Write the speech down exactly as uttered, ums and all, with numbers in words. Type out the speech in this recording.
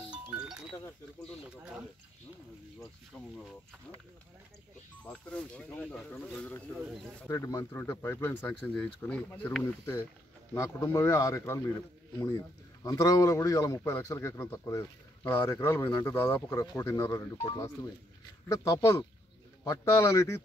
రెడ్డి మంత్రి ఉంటే pipe line sanction చేయించుకొని చెరువు నింపితే నా కుటుంబమే ఆరు ఎకరాలు మీరు మునిగింది. అంతరంగంలో కూడా ఇవాళ ముప్పై లక్షలకి ఎకరం తక్కువ లేదు. మరి ఆరు ఎకరాలు పోయిందంటే దాదాపు ఒక కోటిన్నర రెండు కోట్ల ఆస్తి పోయింది. అంటే తప్పదు, పట్టాలనేటి.